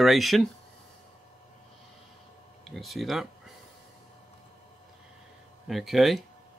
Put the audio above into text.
You can see that. Okay.